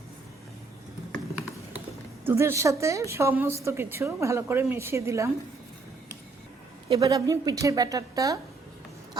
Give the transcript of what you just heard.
দুধের সাথে সমস্ত কিছু ভালো করে মিশিয়ে দিলাম। এবার আমি পিঠের ব্যাটারটা।